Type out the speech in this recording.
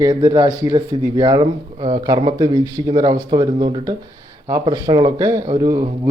കേന്ദ്രരാശിയിലെ സ്ഥിതി, വ്യാഴം കർമ്മത്തെ വീക്ഷിക്കുന്നൊരവസ്ഥ വരുന്നതുകൊണ്ടിട്ട് ആ പ്രശ്നങ്ങളൊക്കെ ഒരു